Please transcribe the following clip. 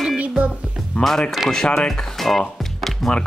Marek Kosiarek, o, Mark.